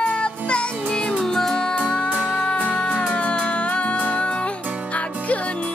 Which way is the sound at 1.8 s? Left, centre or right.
Left.